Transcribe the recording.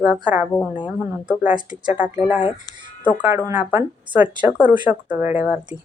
किंवा खराब होऊ नये म्हणून तो प्लास्टिकचा टाकलेला आहे. तो काढून आपण स्वच्छ करू शकतो वेळेवरती.